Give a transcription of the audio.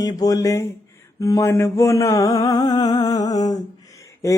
বলে মানব না।